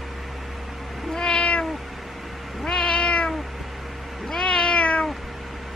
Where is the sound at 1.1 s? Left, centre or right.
Left.